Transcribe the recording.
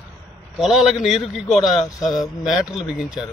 పొలాలకు నీరుకి కూడా మీటర్లు బిగించారు.